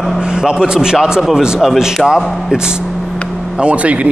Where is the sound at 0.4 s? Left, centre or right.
Centre.